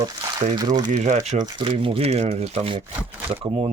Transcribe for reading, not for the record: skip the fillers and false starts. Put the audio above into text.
Od tej drugiej rzeczy, o której mówiłem, że tam jak za komuny.